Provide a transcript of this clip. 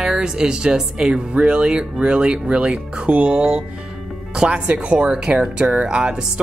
Myers is just a really, really, really cool classic horror character. The